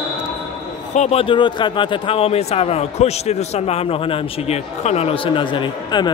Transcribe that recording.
خب، با درود خدمت تمام سروران کشتی دوستان و همراهان همیشه کانال حسین نظری.